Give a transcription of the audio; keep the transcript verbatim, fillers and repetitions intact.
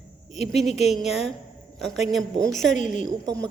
Ibinigay niya ang kanyang buong sarili upang